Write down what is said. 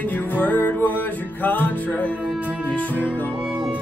Your word was your contract, and you shook on.